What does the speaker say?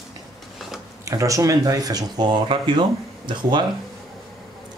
En resumen, Dive es un juego rápido de jugar.